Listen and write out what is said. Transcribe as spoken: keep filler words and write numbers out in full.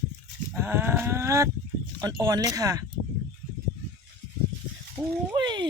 ปาด อ่อนๆเลยค่ะ อุ้ย